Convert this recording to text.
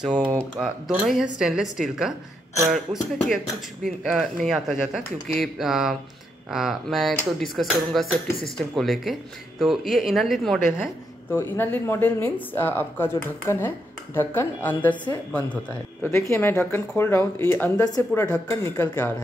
तो दोनों ही है स्टेनलेस स्टील का, पर उसमें क्या कुछ भी नहीं आता जाता, क्योंकि मैं तो डिस्कस करूंगा सेफ्टी सिस्टम को लेके। तो ये inner lid model है। तो inner lid model means आपका जो ढक्कन है, ढक्कन अंदर से बंद होता है। तो देखिए मैं ढक्कन खोल रहा हूँ, ये अंदर से पूरा ढक्कन निकल के आ रहा है।